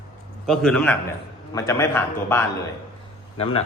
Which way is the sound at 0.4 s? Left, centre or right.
Centre.